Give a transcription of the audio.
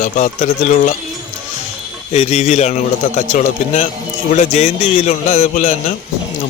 അപ്പോൾ അത്തരത്തിലുള്ള രീതിയിലാണ് ഇവിടുത്തെ കച്ചവടം. പിന്നെ ഇവിടെ ജയന്തി വീലുണ്ട്. അതേപോലെ തന്നെ.